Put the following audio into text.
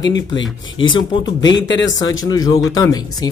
gameplay. Esse é um ponto bem interessante no jogo também. Sem